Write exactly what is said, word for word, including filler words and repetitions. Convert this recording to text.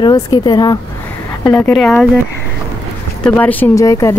रोज़ की तरह। अल्लाह करे आ जाए तो बारिश इंजॉय कर।